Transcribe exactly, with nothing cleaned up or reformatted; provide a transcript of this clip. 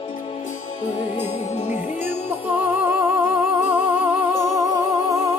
Bring him home.